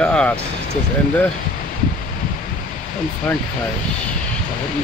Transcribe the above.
Art, das Ende von Frankreich. Da hinten.